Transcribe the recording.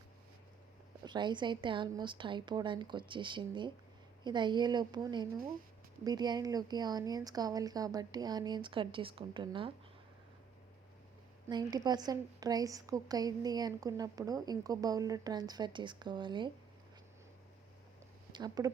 Rice అయితే almost అయిపోవడానికి వచ్చేసింది. ఇది అయ్యేలోపు నేను బిర్యానీలోకి ఆనియన్స్ కావాలి కాబట్టి ఆనియన్స్ కట్ చేసుకుంటున్నా. 90% రైస్ కుక్ అయింది అనుకున్నప్పుడు ఇంకో బౌల్లో ట్రాన్స్ఫర్ చేసుకోవాలి. అప్పుడు.